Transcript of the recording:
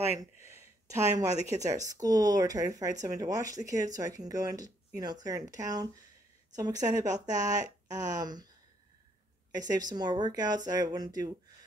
Find time while the kids are at school or try to find something to watch the kids so I can go into, you know, clear into town. So I'm excited about that. I saved some more workouts that I want to do.